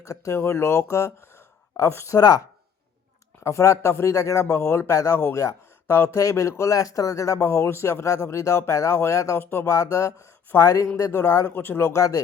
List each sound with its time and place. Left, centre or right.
0.0 s speech: left
2.1 s speech: left
3.4 s speech: left
6.1 s speech: left
9.4 s speech: left
9.6 s speech: left
11.4 s speech: left
11.9 s speech: left